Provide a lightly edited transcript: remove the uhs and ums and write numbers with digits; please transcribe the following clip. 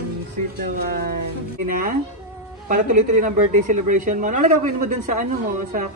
Sweet naman. Na? Para tuloy-tuloy ng birthday celebration mo. Ano gagawin mo dun sa ano mo, sa